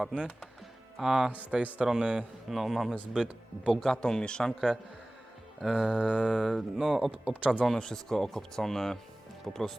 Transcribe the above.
Ładny, a z tej strony no, mamy zbyt bogatą mieszankę, no, obczadzone wszystko, okopcone, po prostu.